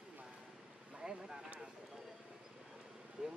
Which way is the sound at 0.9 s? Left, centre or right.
Centre.